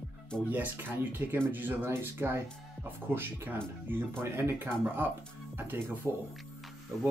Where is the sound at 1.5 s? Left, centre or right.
Right.